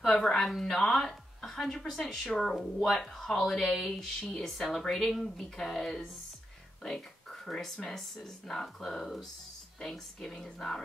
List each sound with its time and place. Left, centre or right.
0.0 s speech: centre
4.2 s speech: centre
4.5 s speech: centre